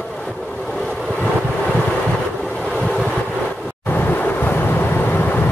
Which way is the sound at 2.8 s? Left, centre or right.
Centre.